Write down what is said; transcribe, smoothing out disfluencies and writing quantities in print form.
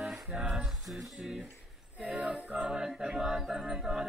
Käskysi. Te, jotka olette vaeltaneet.